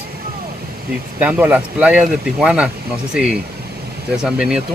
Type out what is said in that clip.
Visitando a las playas de Tijuana. No sé si ustedes han venido.